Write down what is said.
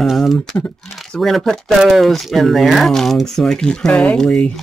So we're going to put those in there. Long, so I can probably.